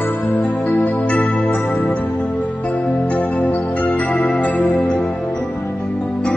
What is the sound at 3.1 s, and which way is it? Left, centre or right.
Music, left.